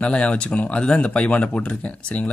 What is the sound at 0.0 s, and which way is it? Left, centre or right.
Speech, centre.